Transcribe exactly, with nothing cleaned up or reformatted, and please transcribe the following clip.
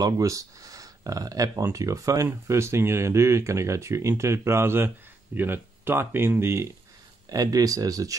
Logwis uh, app onto your phone. First thing you're going to do is going to go to your internet browser. You're going to type in the address as it